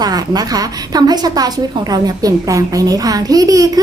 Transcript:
างๆนะคะทำให้ชะตาชีวิตของเราเนี่ยเปลี่ยนแปลงไปในทางที่ดีขึ้น